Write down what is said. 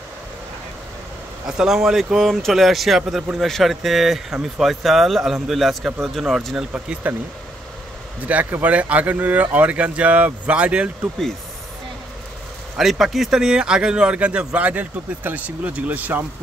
আসসালামু আলাইকুম, চলে আসছি আপনাদের পূর্ণিমার শাড়িতে। আমি ফয়সাল। আলহামদুলিল্লাহ আজকে আপনাদের জন্য অরিজিনাল পাকিস্তানি, যেটা একেবারে আগানুরের organza bridal two piece. আর এই Pakistani Aganoor organza bridal two piece কালেকশনগুলো, যেগুলো সম্পূর্ণ